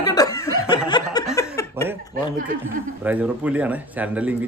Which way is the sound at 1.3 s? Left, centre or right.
Centre.